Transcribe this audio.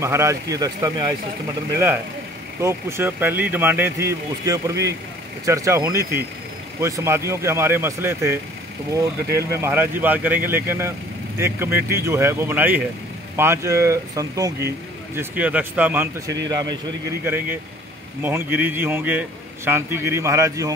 महाराज की अध्यक्षता में आज शिष्टमंडल मिला है, तो कुछ पहली डिमांडें थी उसके ऊपर भी चर्चा होनी थी। कोई समाधियों के हमारे मसले थे तो वो डिटेल में महाराज जी बात करेंगे, लेकिन एक कमेटी जो है वो बनाई है 5 संतों की, जिसकी अध्यक्षता महंत श्री रामेश्वरी गिरी करेंगे, मोहन गिरी जी होंगे, शांति गिरी महाराज जी होंगे।